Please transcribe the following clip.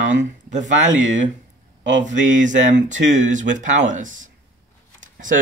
The value of these 2's with powers. So